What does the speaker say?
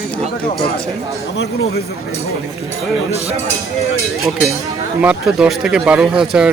দেখতে পাচ্ছেন। আমার কোনো অভিযোগ নেই। ওকে, মাত্র 10 থেকে 12 হাজার।